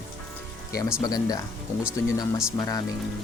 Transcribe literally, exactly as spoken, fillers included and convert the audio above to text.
Kaya mas maganda kung gusto nyo ng mas maraming.